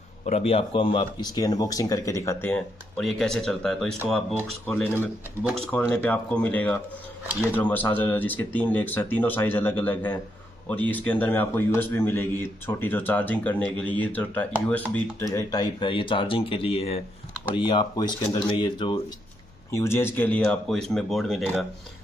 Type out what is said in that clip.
और अभी आपको हम इसकी अनबॉक्सिंग करके दिखाते हैं और ये कैसे चलता है। तो इसको आप बॉक्स खोलने पे आपको मिलेगा ये जो मसाजर है जिसके 3 लेग्स है, तीनों साइज़ अलग अलग हैं। और ये इसके अंदर में आपको USB मिलेगी छोटी, जो चार्जिंग करने के लिए। ये जो USB type है ये चार्जिंग के लिए है। और ये आपको इसके अंदर में ये जो यूजेज के लिए आपको इसमें बोर्ड मिलेगा।